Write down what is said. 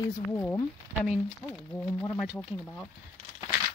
Is warm. I mean, oh, warm, what am I talking about?